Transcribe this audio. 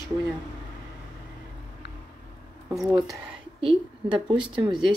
Шуня. Вот. И, допустим, здесь.